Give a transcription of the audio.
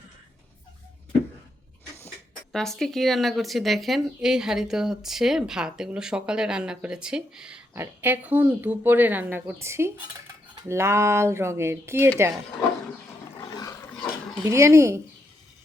তো আজকে কি রান্না করছি দেখেন, এই হাঁড়িতে হচ্ছে ভাত, এগুলো সকালে রান্না করেছি। আর এখন দুপুরে রান্না করছি লাল রঙের, কি এটা, বিরিয়ানি।